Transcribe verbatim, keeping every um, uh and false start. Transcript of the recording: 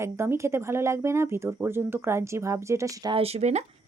একদমই খেতে ভালো লাগবে না, ভিতর পর্যন্ত ক্রাঞ্চি ভাব যেটা সেটা আসবে না।